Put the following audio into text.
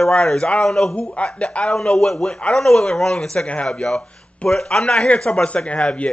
Riders. I don't know who. I don't know what went. I don't know what went wrong in the second half, y'all. But I'm not here to talk about the second half yet.